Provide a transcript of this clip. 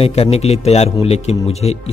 मैं करने के लिए तैयार हूँ, लेकिन मुझे।